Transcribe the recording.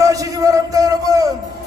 하시기 바랍니다, 여러분.